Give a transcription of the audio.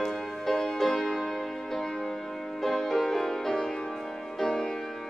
(no speech)